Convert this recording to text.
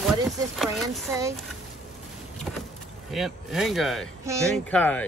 What does this brand say? Hankai. Hankai.